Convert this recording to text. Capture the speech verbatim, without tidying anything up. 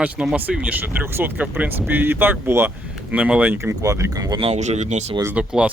Значно масивніше. Трьохсотка, в принципі, і так була немаленьким квадриком. Вона вже відносилась до класу.